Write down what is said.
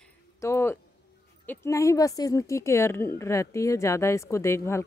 तो इतना ही बस इनकी केयर रहती है, ज़्यादा इसको देखभाल।